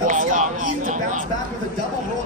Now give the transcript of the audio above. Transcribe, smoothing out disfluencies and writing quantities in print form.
Wow. To bounce back with a double roll.